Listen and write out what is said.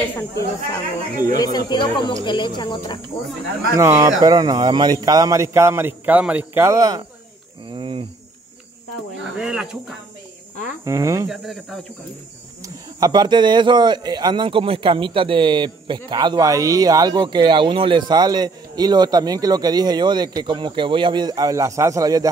He sentido sabor. Yo he sentido como que le echan otras cosas. No, pero no, mariscada, mariscada, mariscada, mariscada. Está bueno. A ver, la chuca. ¿Ah? Aparte de eso, andan como escamitas de pescado ahí, algo que a uno le sale. Y también que lo que dije yo, de que como que voy a la salsa la voy a dejar.